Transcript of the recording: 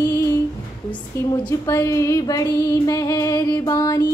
उसकी मुझ पर बड़ी मेहरबानी।